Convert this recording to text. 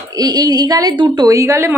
এই গালে দুটো, এই গালে।